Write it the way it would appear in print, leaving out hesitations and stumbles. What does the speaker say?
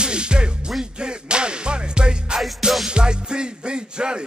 Yeah, we get money. Stay iced up like TV Johnny.